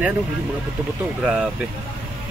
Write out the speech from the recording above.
Ano, yung mga buto-buto, grabe.